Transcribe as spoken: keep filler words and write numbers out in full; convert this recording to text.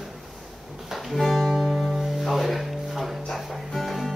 เข้าเลยนะเข้าเลยจัดไป